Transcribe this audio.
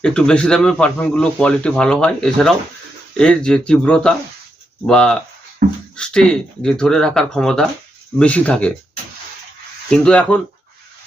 একটু বেশি দামের পারফিউমগুলো কোয়ালিটি ভালো হয়। এছাড়াও এর যে তীব্রতা বা স্টে, যে ধরে রাখার ক্ষমতা বেশি থাকে। কিন্তু এখন